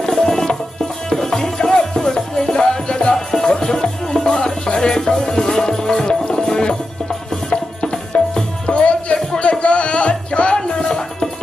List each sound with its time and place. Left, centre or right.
0.0 s music: centre
8.6 s music: left